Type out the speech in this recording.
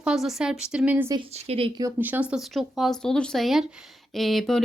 Fazla serpiştirmenize hiç gerek yok. Nişastası çok fazla olursa eğer böyle.